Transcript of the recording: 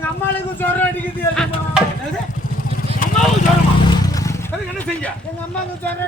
அம்மாளுக்கு ஜுரம் அடிக்குது எஜமா. என்னது? அம்மாவுக்கு ஜுரமா? அதுக்கு என்ன செஞ்ச? எங்க அம்மாவுக்கு ஜுரம்.